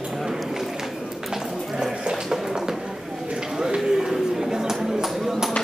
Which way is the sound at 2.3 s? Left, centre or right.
Centre.